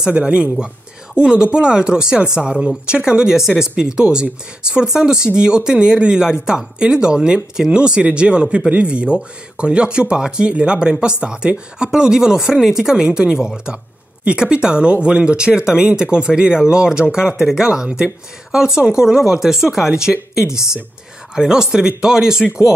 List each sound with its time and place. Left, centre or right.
0.1 s speech: right